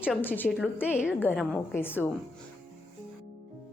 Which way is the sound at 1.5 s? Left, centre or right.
Left.